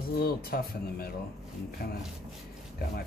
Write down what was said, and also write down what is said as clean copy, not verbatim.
It's a little tough in the middle. I'm kind of got my